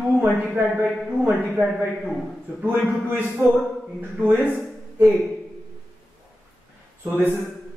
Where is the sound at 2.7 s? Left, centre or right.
Right.